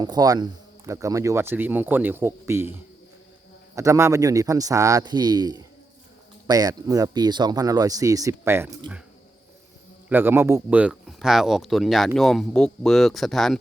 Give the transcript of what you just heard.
คอนแล้วก็มาอยู่วัดสิริมงคลอีก6 ปี อาตมามาอยู่นี่พรรษาที่ 8 เมื่อปี 2548 แล้วก็มาบุกเบิกพาออกตนญาติโยม บุกเบิกสถาน